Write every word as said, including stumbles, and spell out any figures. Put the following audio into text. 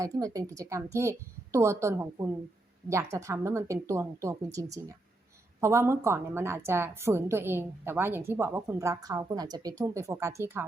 ที่มันเป็นกิจกรรมที่ตัวตนของคุณอยากจะทำแล้วมันเป็นตัวของตัวคุณจริงๆอะ เพราะว่าเมื่อก่อนเนี่ยมันอาจจะฝืนตัวเอง แต่ว่าอย่างที่บอกว่าคุณรักเขาคุณอาจจะไปทุ่มไปโฟกัสที่เขา